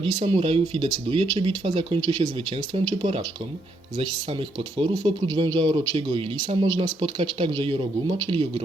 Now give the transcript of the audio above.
Samurajów i decyduje, czy bitwa zakończy się zwycięstwem czy porażką, zaś z samych potworów oprócz węża Orochiego i lisa można spotkać także Jorogumo, czyli